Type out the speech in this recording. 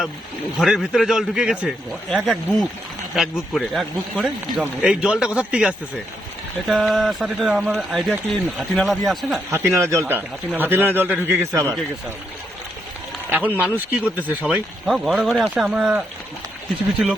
ঘরের ভিতরে জল ঢুকে গেছে? এক এক বুক। এক বুক করে। এক বুক করে জল। এই জলটা কোথার থেকে আসতেছে? এটা স্যার, এটা আমার আইডিয়া কি হাতিনালা দিয়ে আসে না? হাতিনালা জলটা। হাতিনালা। হাতিনালা জলটা ঢুকে গেছে আবার। ঢুকে গেছে আবার। এখন মানুষ কি করতেছে সবাই? হ্যাঁ, ঘরে ঘরে আসে। আমরা কিছু কিছু লোক।